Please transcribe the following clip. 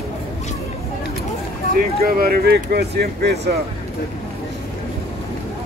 Cinco barbijo, 100 pesos.